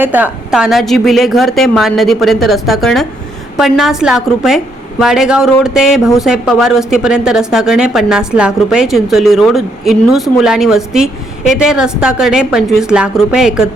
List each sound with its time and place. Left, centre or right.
0.0 s a woman's voice: centre